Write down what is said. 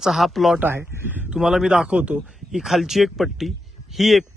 हा प्लॉट आहे, तुम्हाला मी दाखवतो. ही खालची एक पट्टी, ही एक.